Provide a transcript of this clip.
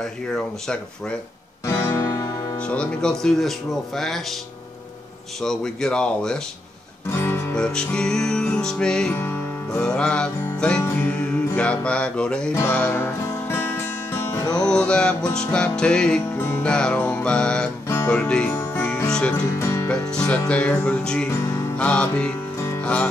Right here on the second fret. So let me go through this real fast so we get all this. Excuse me, but I think you got my go to A minor. No, that one's not taken, I don't mind. Go to D, if you sit there, go to G, I'll be.